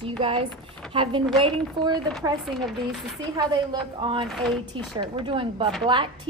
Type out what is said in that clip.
You guys have been waiting for the pressing of these to see how they look on a t-shirt. We're doing a black